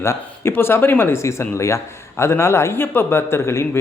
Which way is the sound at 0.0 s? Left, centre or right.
Left.